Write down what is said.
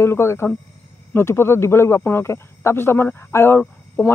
তেওঁলোকক এখন নথি পত্ৰ দিব লাগিব আপোনালোকে। তাৰপিছত আমাৰ আয়ৰ প্ৰমাণ।